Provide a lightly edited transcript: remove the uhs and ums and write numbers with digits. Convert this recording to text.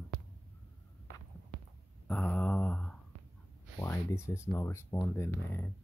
Why this is not responding, man?